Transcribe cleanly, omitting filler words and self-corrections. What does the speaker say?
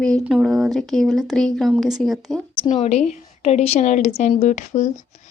Wait ನೋಡೋದಾದರೆ ಕೇವಲ 3 ಗ್ರಾಮ್ಗೆ ಸಿಗುತ್ತೆ. ನೋಡಿ, traditional design beautiful.